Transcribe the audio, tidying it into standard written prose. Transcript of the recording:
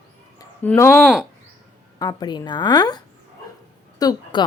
No அப்படின்னா தூக்கம்.